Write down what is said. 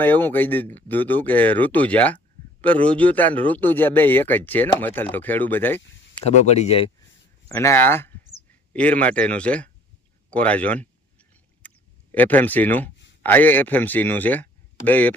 એવું કહી દીધું હતું કે ઋતુજા, પણ રુજુતા ને ઋતુજા બે એક જ છે ને, મતલબ તો ખેડૂ બધાય ખબર પડી જાય. અને આ ઈર માટેનું છે કોરાઝોન એફએમસીનું, આ એફએમસીનું છે, બે.